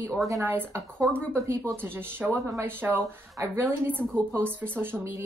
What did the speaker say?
Organize a core group of people to just show up at my show. I really need some cool posts for social media.